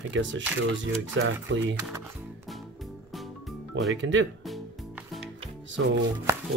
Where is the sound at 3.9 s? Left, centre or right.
Right.